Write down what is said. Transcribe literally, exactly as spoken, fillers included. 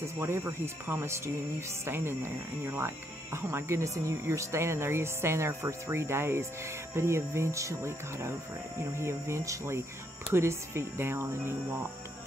Whatever he's promised you, and you standing there and you're like, oh my goodness, and you, you're standing there. He's standing there for three days, but he eventually got over it. You know, he eventually put his feet down and he walked.